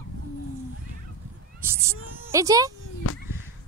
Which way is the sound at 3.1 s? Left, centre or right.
Left.